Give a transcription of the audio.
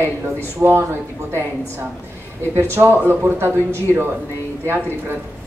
Di suono e di potenza, e perciò l'ho portato in giro nei teatri.